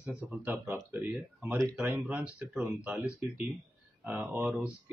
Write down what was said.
ने सफलता प्राप्त करी है। हमारी crime branch sector 39 की टीम और उस।